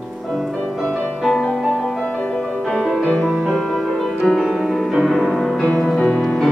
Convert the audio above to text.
(no speech)